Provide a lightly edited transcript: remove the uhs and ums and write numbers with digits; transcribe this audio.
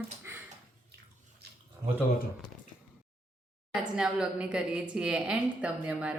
Goto goto. આજના વ્લોગને કરીએ છીએ એન્ડ. તમને અમારો